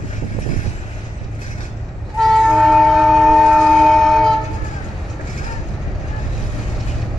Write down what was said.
(no speech)